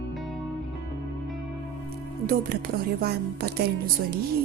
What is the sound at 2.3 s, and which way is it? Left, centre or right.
Speech, right.